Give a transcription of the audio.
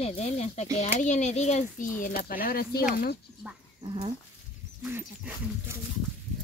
Dele, hasta que alguien le diga si la palabra sí o no. Va. Ajá.